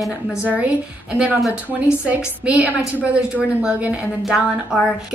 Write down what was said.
Missouri. And then on the 26th, me and my two brothers, Jordan and Logan, and then Dallin are